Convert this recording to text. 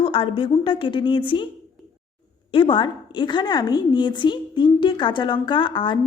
আর বেগুনটা কেটে নিয়েছি। এবার এখানে আমি নিয়েছি 3টে কাঁচা লঙ্কা আর।